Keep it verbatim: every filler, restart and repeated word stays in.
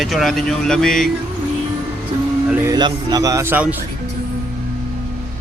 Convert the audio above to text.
Diretso natin yung lamig. Dali lang, naka-sounds.